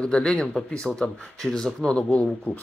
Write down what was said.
Когда Ленин пописал там через окно на голову Крупского.